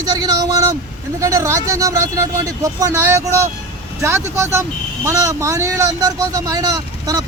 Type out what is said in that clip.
జరిగిన అవమానం. ఎందుకంటే రాజ్యాంగం రాసినటువంటి గొప్ప నాయకుడు, జాతి కోసం, మన మానవులందరి కోసం ఆయన తన